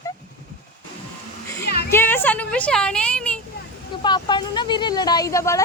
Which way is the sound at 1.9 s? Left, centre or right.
Centre.